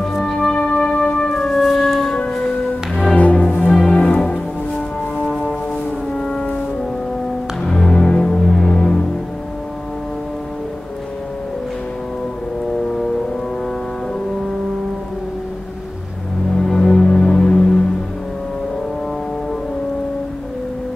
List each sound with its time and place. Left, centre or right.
0.0 s music: centre
1.3 s music: centre
2.1 s music: centre
3.2 s music: left
6.1 s brass instrument: centre
7.6 s music: centre
16.5 s music: centre